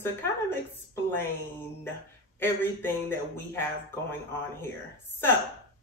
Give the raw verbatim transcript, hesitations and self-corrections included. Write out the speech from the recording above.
To kind of explain everything that we have going on here. So.